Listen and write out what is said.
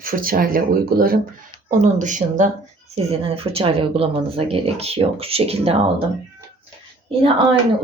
Fırçayla uygularım. Onun dışında sizin hani fırçayla uygulamanıza gerek yok. Şu şekilde aldım. Yine aynı.